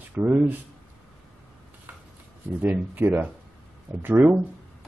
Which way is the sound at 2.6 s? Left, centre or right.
Right.